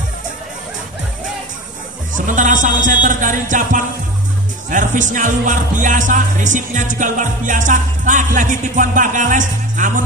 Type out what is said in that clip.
Sementara sang setter dari Japan, servisnya luar biasa, receive-nya juga luar biasa. Lagi-lagi tipuan Bagales, namun.